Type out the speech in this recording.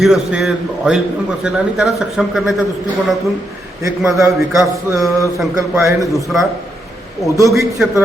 असेल, oil pump असेल आणि त्यांना सक्षम करण्याच्या दृष्टिकोनातून एक माझा विकास संकल्प आहे आणि दुसरा औद्योगिक क्षेत्र.